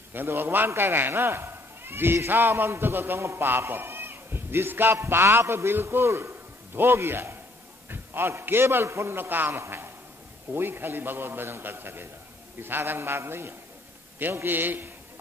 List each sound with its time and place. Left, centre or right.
0.1 s a man's voice: right
3.2 s music: right
3.4 s a man's voice: right